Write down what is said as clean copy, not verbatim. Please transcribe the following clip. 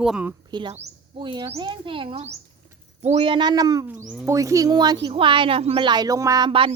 ท่วมพี่แล้ว ปุ๋ยอะแพงแพงเนาะ ปุ๋ยอันนั้นน่ะ ปุ๋ยขี้งัวขี้ควายนะ มันไหลลงมาบ้าน